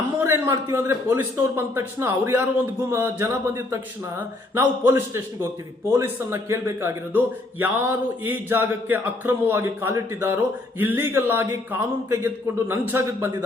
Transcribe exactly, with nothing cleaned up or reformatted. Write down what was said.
ನಮ್ಮವ್ರು ಏನ್ ಮಾಡ್ತೀವಿ ಅಂದ್ರೆ, ಪೊಲೀಸ್ನವ್ರು ಬಂದ ತಕ್ಷಣ, ಅವ್ರು ಯಾರೋ ಒಂದು ಗುಮ ಜನ ಬಂದಿದ ತಕ್ಷಣ ನಾವು ಪೊಲೀಸ್ ಸ್ಟೇಷನ್ಗೆ ಹೋಗ್ತೀವಿ. ಪೊಲೀಸನ್ನ ಕೇಳಬೇಕಾಗಿರೋದು, ಯಾರು ಈ ಜಾಗಕ್ಕೆ ಅಕ್ರಮವಾಗಿ ಕಾಲಿಟ್ಟಿದ್ದಾರೋ, ಇಲ್ಲೀಗಲ್ ಆಗಿ ಕಾನೂನು ಕೈಗೆತ್ಕೊಂಡು ನನ್ನ ಜಾಗಕ್ಕೆ ಬಂದಿದ್ದಾರೆ.